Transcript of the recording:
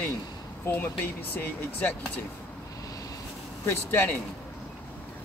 Former BBC executive. Chris Denning.